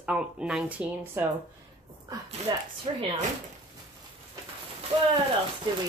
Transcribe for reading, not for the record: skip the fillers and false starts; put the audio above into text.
19, so that's for him. What else do we